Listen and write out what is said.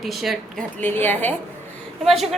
T shirt घातलेली आहे. हिमांशूकडे.